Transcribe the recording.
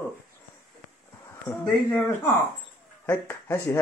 Bei de ha. Hei, hei si hei.